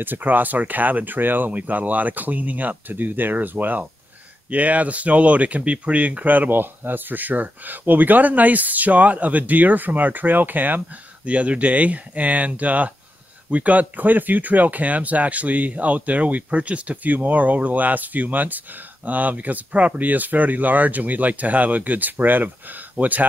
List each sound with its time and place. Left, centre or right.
0.0 s speech: right